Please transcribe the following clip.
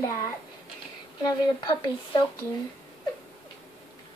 That whenever the puppy's soaking.